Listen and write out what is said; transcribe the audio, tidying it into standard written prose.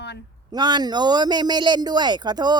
งอน โอ้ยไม่เล่นด้วย ขอโทษ